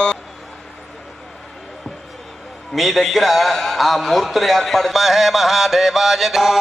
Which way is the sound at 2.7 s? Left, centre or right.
Centre.